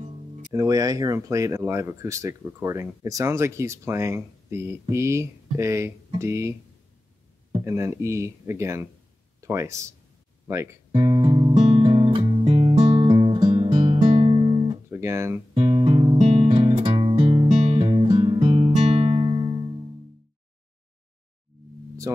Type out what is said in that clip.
And the way I hear him play it in a live acoustic recording, it sounds like he's playing the E, A, D, and then E again, twice. Like, so again. So